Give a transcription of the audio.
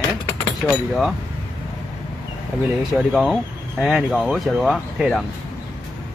လျှော့ပြီးတော့ အဖေလေးလျှော့ဒီကောင် ဒီကောင်ကိုဆရာတို့ကထည့်ထားမယ်။